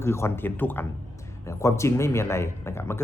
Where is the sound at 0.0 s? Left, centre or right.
Centre.